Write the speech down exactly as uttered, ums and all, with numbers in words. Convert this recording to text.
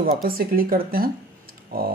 वापस से क्लिक करते हैं और।